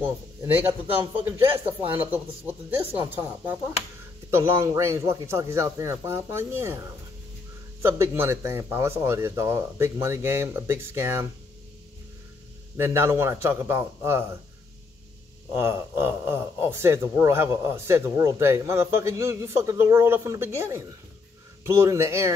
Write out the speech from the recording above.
And they got the dumb fucking jets that flying up there with the disc on top, Papa. Get the long range walkie-talkies out there, Papa. Yeah. It's a big money thing, Papa. That's all it is, dog. A big money game, a big scam. Then now they want to talk about, save the world, have a save the world day. Motherfucker, you fucked the world up from the beginning. Polluting the air.